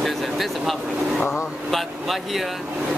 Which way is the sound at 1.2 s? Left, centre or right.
Centre.